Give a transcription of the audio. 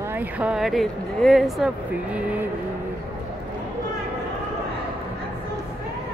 My heart is disappeared.